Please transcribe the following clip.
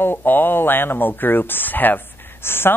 All animal groups have some